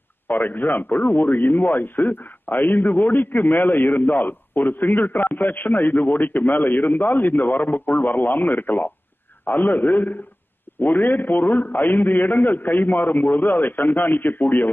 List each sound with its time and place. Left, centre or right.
0.3 s speech: left